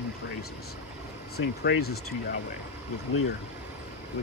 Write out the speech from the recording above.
Praises. Sing praises to Yahweh with lyre, with